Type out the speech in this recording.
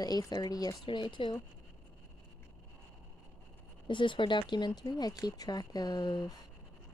A30 yesterday too. This is for documentary. I keep track of.